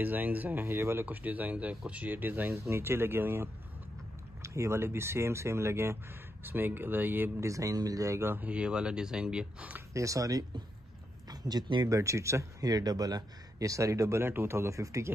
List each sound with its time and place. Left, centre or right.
0.0 s speech: right
0.7 s speech: right
1.0 s speech: right
2.5 s speech: right
4.4 s speech: right
6.4 s speech: right
7.3 s speech: right
8.4 s speech: centre
9.9 s speech: right
11.8 s speech: right